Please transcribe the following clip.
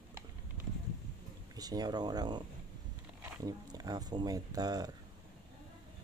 Biasanya orang-orang ini punya avometer.